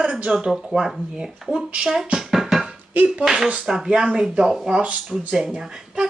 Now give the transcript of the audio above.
Bardzo dokładnie utrzeć i pozostawiamy do ostudzenia. Tak.